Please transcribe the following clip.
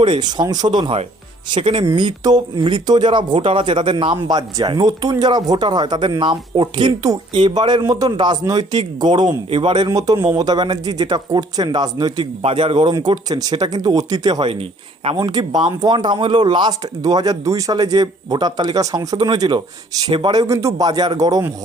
করে সংশোধন হয়, সেখানে মৃত মৃত যারা ভোটার আছে তাদের নাম বাদ যায়, নতুন যারা ভোটার হয় তাদের নাম ওঠে। কিন্তু এবারের মতন রাজনৈতিক গরম, এবারের মতন মমতা ব্যানার্জি যেটা করছেন, রাজনৈতিক বাজার গরম করছেন, সেটা কিন্তু অতীতে হয়নি। এমনকি বামফ্রন্ট আমলেও লাস্ট 2002 সালে যে ভোটার তালিকা সংশোধন হয়েছিল, সেবারেও কিন্তু বাজার গরম।